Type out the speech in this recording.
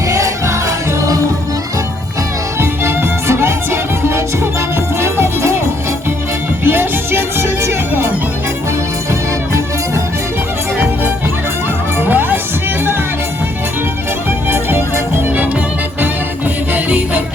Słuchajcie, w kółeczku mamy tylko dwóch. Bierzcie trzeciego. Właśnie tak.